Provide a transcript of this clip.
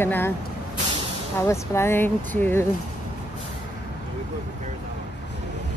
I was planning to.